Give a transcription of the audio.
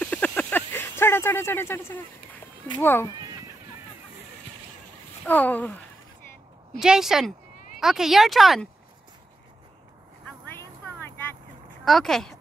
छोडा छोडा छोडा छोडा छोडा। Whoa. Oh. Jason. Okay, your turn. I'm waiting for my dad to come. Okay.